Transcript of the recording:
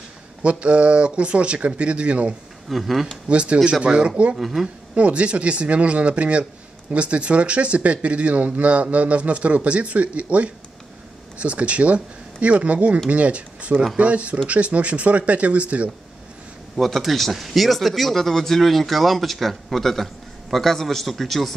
Вот курсорчиком передвинул, выставил И добавил. четверку. Ну вот здесь вот, если мне нужно, например, выставить 46, опять передвинул на вторую позицию и, ой, соскочила. И вот могу менять 45, 46, ну, в общем, 45 я выставил. Вот, отлично. И растопил. Вот эта вот зелененькая лампочка, вот эта, показывает, что включился.